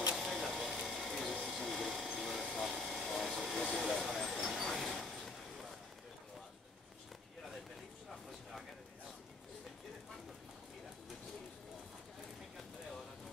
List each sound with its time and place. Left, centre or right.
0.2 s printer: centre
1.6 s ratchet: centre
2.1 s wood: centre
3.7 s vehicle: centre
4.4 s vehicle: centre
4.6 s vehicle: centre